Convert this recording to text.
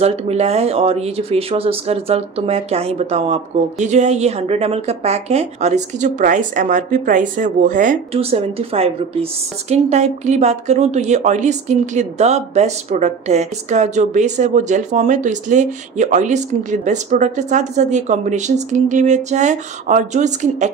Result मिला है और ये जो फेस वॉश है उसका रिजल्ट तो मैं क्या ही बताऊं आपको। ये जो है ये 100 ml का पैक है और इसकी जो price MRP price है वो है 275 rupees. Skin type के लिए बात करूं तो ये ऑयली स्किन के लिए the best product है। इसका जो बेस है वो जेल फॉर्म है, तो इसलिए ये ऑयली स्किन के लिए बेस्ट प्रोडक्ट है। साथ ही साथ ये कॉम्बिनेशन स्किन के लिए भी अच्छा है और जो स्किन